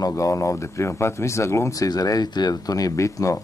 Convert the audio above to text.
Onoga, ono ovde prima platu. Mislim za glumce i za reditelja da to nije bitno.